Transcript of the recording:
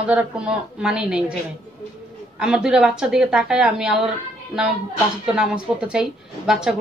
ধরার কোনো মানেই নেই এই জায়গায়। আমার দুইটা বাচ্চার দিকে তাকায় আমি আল্লাহর নামে পাঁচ ওয়াক্ত নামাজ পড়তে চাই, বাচ্চাগুলো।